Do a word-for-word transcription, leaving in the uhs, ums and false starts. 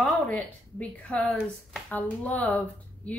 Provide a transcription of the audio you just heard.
Bought it because I loved